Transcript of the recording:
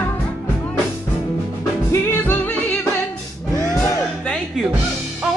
He's leaving. Thank you.